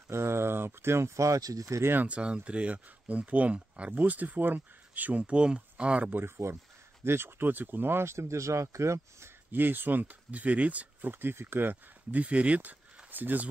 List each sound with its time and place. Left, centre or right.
0.1 s speech: right
1.8 s speech: right
2.0 s speech: centre
6.1 s speech: right
9.5 s speech: right